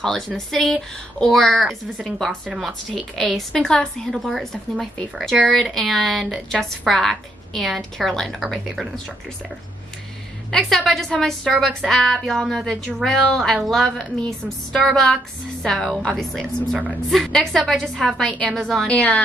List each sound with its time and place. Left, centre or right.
0.5 s a woman's voice: centre
10.5 s a woman's voice: centre
18.9 s a woman's voice: centre